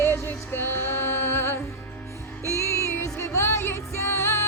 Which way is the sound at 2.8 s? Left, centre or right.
Left.